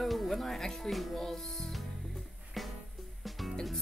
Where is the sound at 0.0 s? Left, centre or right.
Centre.